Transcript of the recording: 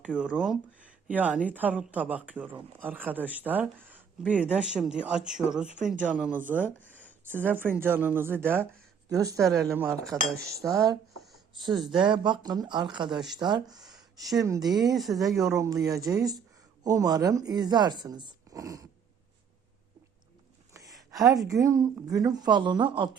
Bakıyorum. Yani tarota bakıyorum arkadaşlar. Bir de şimdi açıyoruz fincanınızı. Size fincanınızı da gösterelim arkadaşlar. Siz de bakın arkadaşlar. Şimdi size yorumlayacağız. Umarım izlersiniz. Her gün günün falını.